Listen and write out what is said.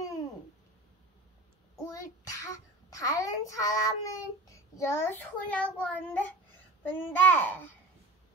우리 다른 사람은 여소라고 하는데, 근데.